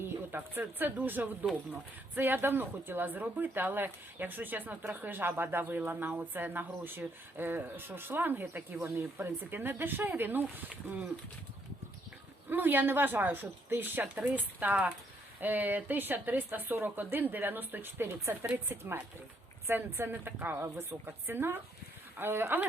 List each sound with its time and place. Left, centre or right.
0.3 s speech: right
12.5 s speech: right